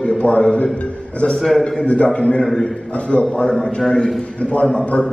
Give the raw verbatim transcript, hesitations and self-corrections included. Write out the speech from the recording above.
Be a part of it. As I said in the documentary, I feel part of my journey and part of my purpose.